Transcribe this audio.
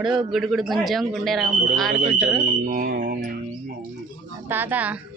గుడుగుడు గుంజం గుండె ఆడుకుంటారు. తాత.